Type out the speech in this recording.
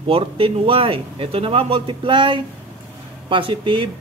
14y. Ito naman, multiply. Positive.